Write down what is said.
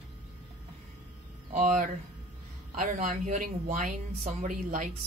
Or I don't know, I'm hearing wine. Somebody likes